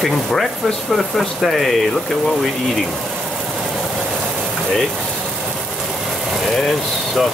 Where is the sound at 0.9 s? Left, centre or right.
Centre.